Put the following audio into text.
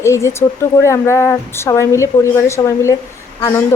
এই যে ছোট্ট করে আমরা সবাই মিলে, পরিবারের সবাই মিলে আনন্দ।